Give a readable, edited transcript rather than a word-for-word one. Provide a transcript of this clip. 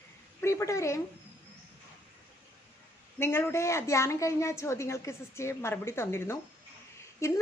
പ്രിയപ്പെട്ടവരെ, നിങ്ങളുടെ ധ്യാനം കഴിഞ്ഞ ചോദ്യങ്ങൾക്ക് സിസ്റ്റർ മറുപടി തന്നിരുന്നു. ഇന്ന്.